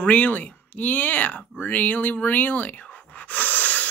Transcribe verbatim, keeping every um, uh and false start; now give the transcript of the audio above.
Really? Yeah, really, really.